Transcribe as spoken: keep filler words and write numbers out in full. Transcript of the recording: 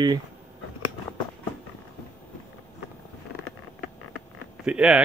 The